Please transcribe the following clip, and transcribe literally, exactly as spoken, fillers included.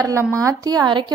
மாற்றி அரைக்க.